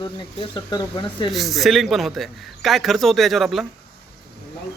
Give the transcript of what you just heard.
दूध निघते, 70 रुपयानं सेलिंग. सेलिंग पण होतं आहे. काय खर्च होतो याच्यावर आपला?